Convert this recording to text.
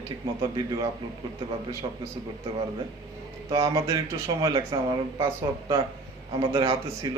ঠিকমতো video upload করতে পারবে, সব কিছু করতে পারবে। তো আমাদের একটু সময় লাগছে, আমার পাসওয়ার্ডটা আমাদের হাতে ছিল।